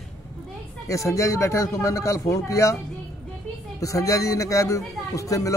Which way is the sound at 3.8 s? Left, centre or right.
Left.